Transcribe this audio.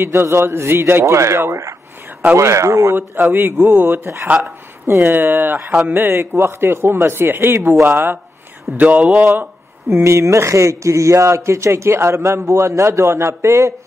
Zîde kiriye û ewî got Hemik wextê xwe mesîhî bûwe, dawa mîmixê kiriye, keçekî ermen bûwe nedane pê.